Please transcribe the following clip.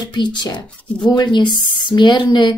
Cierpicie. Ból niezmierny.